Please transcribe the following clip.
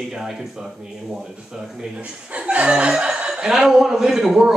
Guy could fuck me and wanted to fuck me. And I don't want to live in a world.